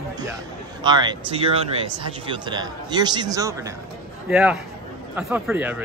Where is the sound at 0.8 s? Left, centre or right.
Centre.